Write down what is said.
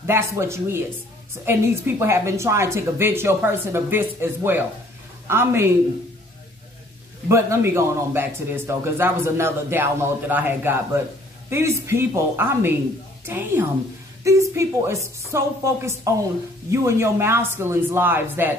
That's what you is. And these people have been trying to convince your person of this as well. I mean, but let me go on back to this though, because that was another download that I had got. But these people, I mean, damn, these people is so focused on you and your masculine's lives that